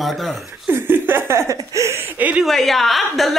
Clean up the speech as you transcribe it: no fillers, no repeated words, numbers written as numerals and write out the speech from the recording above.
Anyway, y'all, the